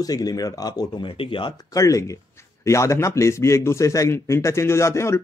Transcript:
से ग्लिमेपिराइड आप ऑटोमेटिक याद कर लेंगे। याद रखना प्लेस भी एक दूसरे से इंटरचेंज हो जाते हैं और।